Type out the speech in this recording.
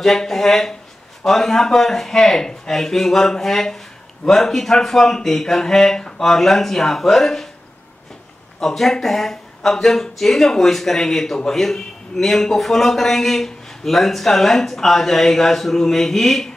Subject है और यहाँ पर had helping verb है, वर्ब की third form taken है और लंच यहाँ पर ऑब्जेक्ट है। अब जब change of voice करेंगे तो वही नियम को फॉलो करेंगे। लंच का लंच आ जाएगा शुरू में ही।